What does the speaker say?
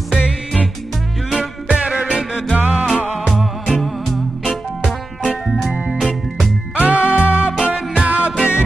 Say you look better in the dark. Oh, but now they